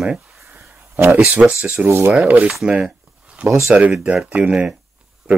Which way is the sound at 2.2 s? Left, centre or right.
Right.